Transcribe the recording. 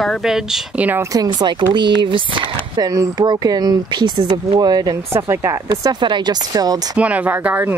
Garbage, you know, things like leaves and broken pieces of wood and stuff like that. The stuff that I just filled one of our garden